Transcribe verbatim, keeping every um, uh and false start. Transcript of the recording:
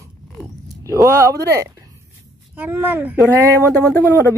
Wah, apa tuh, Dek? Hemon. Doraemon teman-teman, ada.